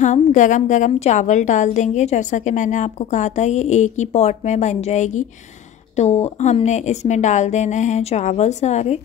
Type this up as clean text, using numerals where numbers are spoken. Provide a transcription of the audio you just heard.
हम गरम गरम चावल डाल देंगे। जैसा कि मैंने आपको कहा था ये एक ही पॉट में बन जाएगी, तो हमने इसमें डाल देना है चावल सारे।